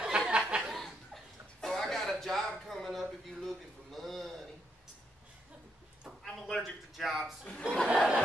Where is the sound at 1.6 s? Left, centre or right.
Centre.